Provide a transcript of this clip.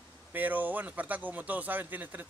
Pero bueno, Espartaco, como todos saben, tiene tres